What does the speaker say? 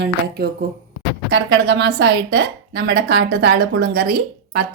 ഉണ്ടാക്കി നോക്കൂ. കർക്കിടക മാസമായിട്ട് നമ്മുടെ കാട്ടുതാള് പുളുങ്കറി 10